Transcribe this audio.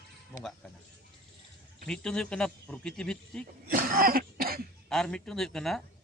ᱵᱚᱸᱜᱟᱜ ᱠᱟᱱᱟ᱾ ᱢᱤᱫᱴᱟᱝ ᱫᱚ ᱦᱩᱭᱩᱜ ᱠᱟᱱᱟ ᱯᱨᱚᱠᱨᱤᱛᱤ ᱵᱷᱤᱛᱛᱤᱠ, ᱟᱨ ᱢᱤᱫᱴᱟᱝ ᱫᱚ ᱦᱩᱭᱩᱜ ᱠᱟᱱᱟ